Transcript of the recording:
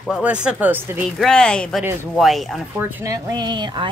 What was supposed to be gray, but is white. Unfortunately, I